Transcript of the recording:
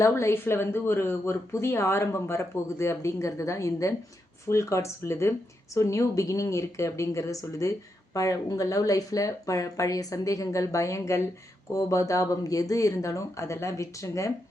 Love லைஃப்பில் வந்து ஒரு ஒரு புதிய ஆரம்பம் வரப்போகுது அப்படிங்கிறது தான் இந்த ஃபுல் கார்டு சொல்லுது. So new beginning இருக்குது அப்படிங்கிறத சொல்லுது. உங்கள் லவ் லைஃப்பில் பழைய சந்தேகங்கள், பயங்கள், கோபதாபம் எது இருந்தாலும் அதெல்லாம் விட்டுருங்க.